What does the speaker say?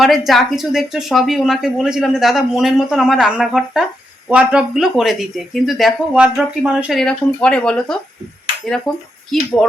ঘরে যা কিছু দেখছো সবই ওনাকে বলেছিলাম যে দাদা মনের মতন আমার রান্নাঘরটা ওয়ার্ড্রপগুলো করে দিতে, কিন্তু দেখো ওয়ার্ড্রপ কি মানুষের এরকম করে বলো তো? এরকম কি বড়।